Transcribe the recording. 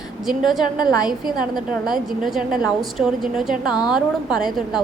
ജിന്റോ ചേട്ടന്റെ ലൈഫിൽ നടന്നിട്ടുള്ള ജിന്റോ ചേട്ടന്റെ ലവ് സ്റ്റോറി, ജിന്റോ ചേട്ടൻ ആരോടും പറയാത്തൊരു ലവ്.